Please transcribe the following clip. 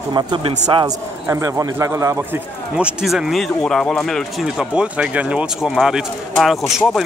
Már több mint 100 ember van itt legalább, akik most 14 órával, amielőtt kinyit a bolt, reggel 8-kor már itt állnak a sorban.